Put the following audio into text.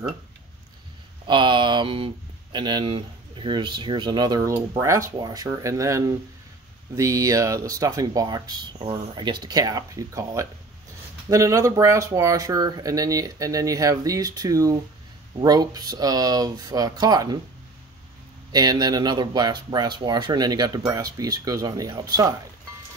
And then here's another little brass washer, and then the stuffing box, or I guess the cap you'd call it. Then another brass washer, and then you have these two ropes of cotton, and then another brass washer, and then you got the brass piece that goes on the outside.